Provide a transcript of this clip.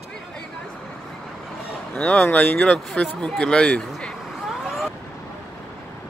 Nga yingira ku Facebook Live.